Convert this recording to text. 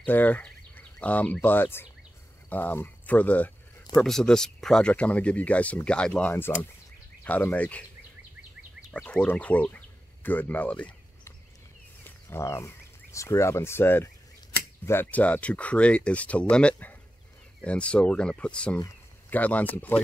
There. But for the purpose of this project, I'm going to give you guys some guidelines on how to make a quote-unquote good melody. Scriabin said that to create is to limit, and so we're going to put some guidelines in place.